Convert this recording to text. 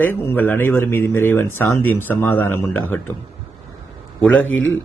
உங்கள் அனைவர் மீதும் இறைவன் சாந்தியும் சமாதானம் உண்டாகட்டும். உலகில்